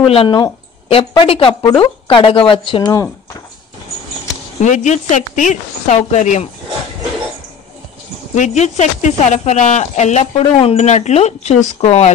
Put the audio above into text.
వస్తువులను ఎప్పటికప్పుడు కడగవచ్చును. విద్యుత్ శక్తి సౌకర్యం. విద్యుత్ శక్తి సరఫరా ఎల్లప్పుడూ ఉండునట్లు చూసుకోవాలి.